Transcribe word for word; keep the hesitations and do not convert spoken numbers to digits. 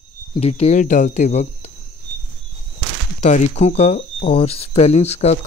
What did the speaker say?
Detail डालते वक्त तारीखों का और स्पेलिंग्स का।